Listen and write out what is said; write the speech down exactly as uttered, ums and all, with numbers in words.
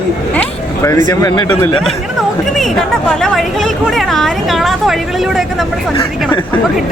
ഏ? പ്രേമിക്കാൻ പെണ്ണ് കിട്ടുന്നില്ല. ഇങ്ങനെ നോക്ക് നീ കണ്ട പല വഴികളിൽ കൂടെയാണ്, ആരും കാണാത്ത വഴികളിലൂടെയൊക്കെ നമ്മൾ സഞ്ചരിക്കണം. അപ്പൊ കിട്ടും.